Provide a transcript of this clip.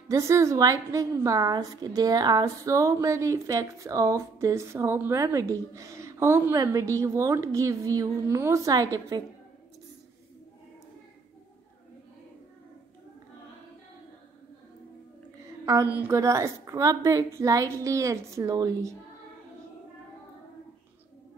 This is whitening mask. There are so many effects of this home remedy. Home remedy won't give you no side effects. I'm gonna scrub it lightly and slowly.